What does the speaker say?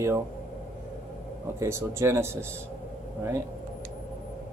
Okay, so Genesis, right?